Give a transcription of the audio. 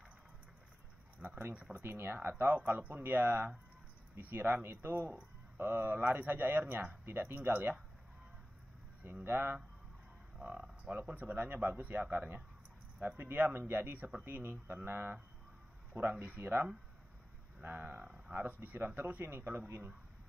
Nah, kering seperti ini ya. Atau kalaupun dia disiram itu lari saja airnya, tidak tinggal ya. Sehingga walaupun sebenarnya bagus ya akarnya, tapi dia menjadi seperti ini karena kurang disiram. Nah, harus disiram terus ini kalau begini.